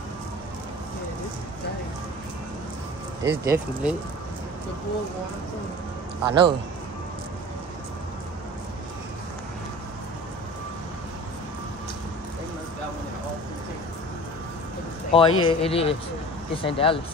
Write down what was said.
Yeah, this is nice. This definitely lit. The pool warm too. I know. They must got one in Austin, Texas. Oh yeah, it is. It's in Dallas.